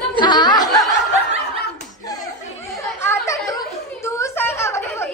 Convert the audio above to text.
आता तू सांग.